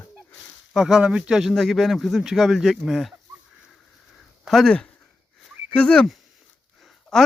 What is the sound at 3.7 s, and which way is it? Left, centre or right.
Sniff, centre.